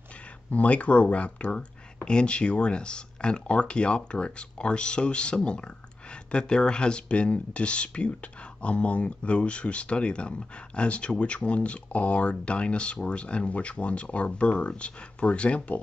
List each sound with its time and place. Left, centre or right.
0.5 s speech: left